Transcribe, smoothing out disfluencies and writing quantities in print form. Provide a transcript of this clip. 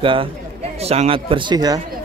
Juga sangat bersih ya.